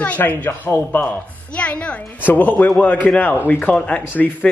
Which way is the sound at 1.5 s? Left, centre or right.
Centre.